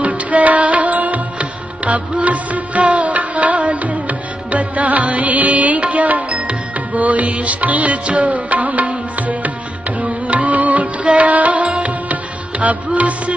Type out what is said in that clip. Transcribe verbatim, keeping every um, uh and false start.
गया, अब उसका हाल बताएं क्या, वो इश्क जो हमसे रूठ गया, अब उस।